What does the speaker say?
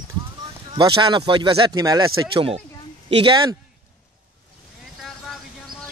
Vasárnap vagy vezetni, mert lesz egy csomó. Igen?